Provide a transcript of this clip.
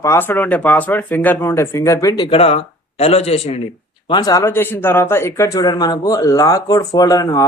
Password ఉంటే password, finger print ఉంటే finger print ఇక్కడ అలో చేసేయండి. వన్స్ అలో చేసిన తర్వాత ఇక్కడ చూడండి, మనకు lock code folder అనే.